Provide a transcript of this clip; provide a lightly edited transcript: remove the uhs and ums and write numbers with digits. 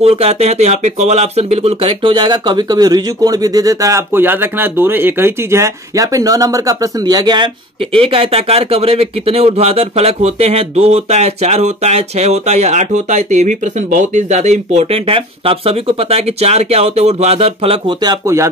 कोण कहते हैं। तो यहाँ पे कवल ऑप्शन बिल्कुल करेक्ट हो जाएगा। कभी कभी ऋजु कोण भी दे देता है, आपको याद रखना है, दोनों एक ही चीज है। यहाँ पे 9 नंबर का प्रश्न दिया गया है कि एक आयताकार कमरे में कितने ऊर्ध्वाधर फलक होते हैं? 2 होता है, 4 होता है, 6 होता है या 8 होता है। तो ये भी प्रश्न बहुत ही ज्यादा इंपॉर्टेंट है। तो आप सभी को पता है कि 4 क्या होते हैं, ऊर्ध्वाधर फलक होते हैं, आपको याद।